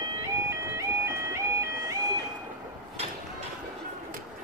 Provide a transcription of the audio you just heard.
(no speech)